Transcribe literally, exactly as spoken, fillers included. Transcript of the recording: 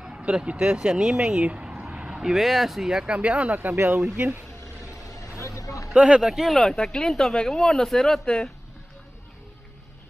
Para que ustedes se animen y, y vean si ha cambiado o no ha cambiado Güisquil. Entonces tranquilo, está Clinton, mono, cerote.